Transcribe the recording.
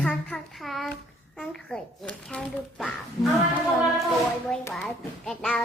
ค่ะค่ะค่ะนั่นเคยกินข้าวหรือเปล่า โวยโวยโวยกระเดา